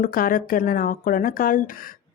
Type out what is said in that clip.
ಖಾರಕ್ಕೆಲ್ಲ ನಾವು ಹಾಕ್ಕೊಳ್ಳೋಣ. ಕಾಲು.